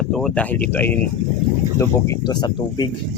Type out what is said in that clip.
Ito dahil ito ay lubog ito sa tubig.